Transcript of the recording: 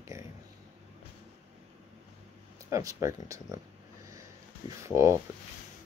Again. I've spoken to them before, but.